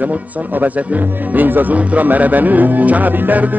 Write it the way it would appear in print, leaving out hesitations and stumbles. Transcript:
Moccan a vezető, néz az útra mereven ő, Csábi erdő.